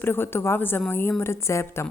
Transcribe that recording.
Приготував за моїм рецептом.